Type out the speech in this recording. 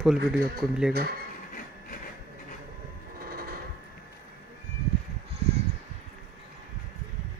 Full video आपको मिलेगा।